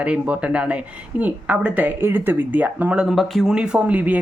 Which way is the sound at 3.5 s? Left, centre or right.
Centre.